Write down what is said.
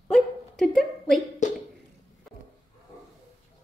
Ой, тут, ой.